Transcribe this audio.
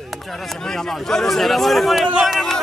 Muchas gracias, muy amable. Muchas gracias.